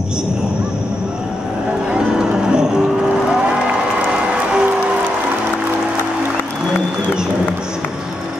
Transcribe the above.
Sarà. No, niente che sarà.